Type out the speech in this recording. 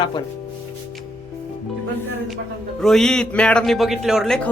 आपण. रोहित मॅडमनी बघितल्यावर लय.